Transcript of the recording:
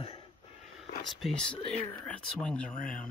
This piece here, it swings around.